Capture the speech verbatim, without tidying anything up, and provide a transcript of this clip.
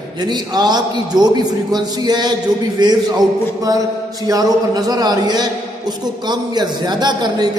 यानी आपकी जो भी फ्रीक्वेंसी है, जो भी वेव्स आउटपुट पर C R O पर नजर आ रही है, उसको कम या ज्यादा करने के।